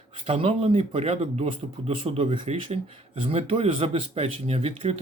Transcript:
Встановлений порядок доступу до судових рішень з метою забезпечення відкритості.